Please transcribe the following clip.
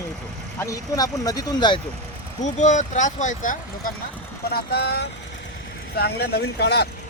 यायचो आणि इथून आपण नदीतून जायचो. खूप त्रास व्हायचा लोकांना. पण आता चांगल्या नवीन काळात.